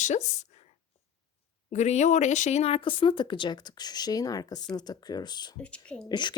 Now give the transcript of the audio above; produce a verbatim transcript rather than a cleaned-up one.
Griyi oraya şeyin arkasına takacaktık. Şu şeyin arkasına takıyoruz. Üçgeni.